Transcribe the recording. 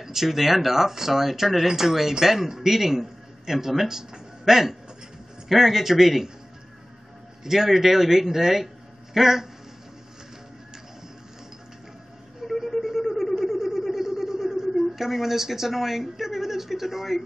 Chewed the end off, so I turned it into a Ben beating implement. Ben, come here and get your beating. Did you have your daily beating today? Come here. Tell me when this gets annoying. Tell me when this gets annoying.